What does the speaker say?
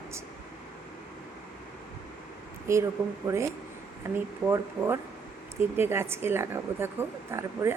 এইরকম করে আমি পর পর তিনটে গাছকে লাগাবো। দেখো, তারপরে।